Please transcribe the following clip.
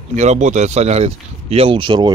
Не работает. Саня говорит, я лучше рою.